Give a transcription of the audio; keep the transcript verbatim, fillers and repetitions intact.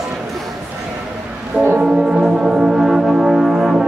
(no speech)